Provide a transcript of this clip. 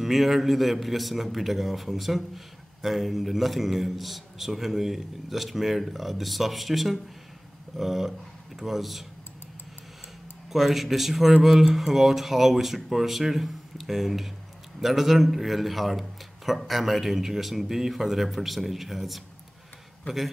merely the application of beta gamma function and nothing else. So when we just made this substitution, it was quite decipherable about how we should proceed, and that wasn't really hard for MIT integration B for the reputation it has. Okay,